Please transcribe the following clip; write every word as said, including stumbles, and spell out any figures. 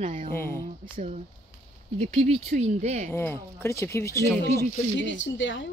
예. 그래서 이게 비비추인데. 예. 그렇지, 비비추 예, 종류. 비비추인데. 비비추인데 아유.